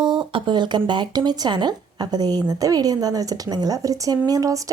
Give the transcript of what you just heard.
അപ്പോൾ welcome back to my channel. അപ്പോൾ ഇന്നത്തെ വീഡിയോ എന്താണെന്ന് വെച്ചിട്ടുണ്ടെങ്കിൽ ഒരു ചെമ്മീൻ റോസ്റ്റ്.